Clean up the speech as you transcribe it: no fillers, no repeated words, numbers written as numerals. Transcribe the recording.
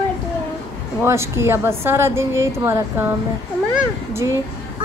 Wash किया, बस सारा दिन यही तुम्हारा काम है। जी।